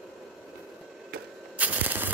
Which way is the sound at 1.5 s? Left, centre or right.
Centre.